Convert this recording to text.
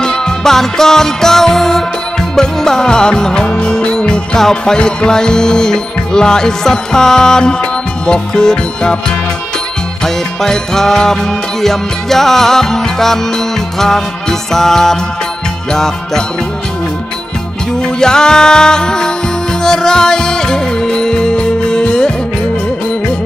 บ้านก่อนเก่า เบิ่งบ้านเฮา ก้าวไปไกล หลายสถาน บ่คืนกลับ ให้ไปถามเยี่ยมยามกันทางอีสาน อยากจะรู้ อยู่อย่างไร